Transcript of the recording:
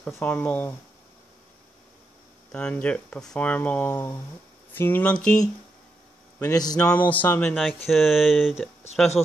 Performal Thunder, Performal Fiend Monkey. When this is normal summon, I could special